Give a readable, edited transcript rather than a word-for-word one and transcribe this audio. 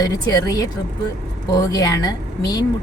ഒരു ചെറിയ ട്രിപ്പ് പോവുകയാണ്. മീൻ.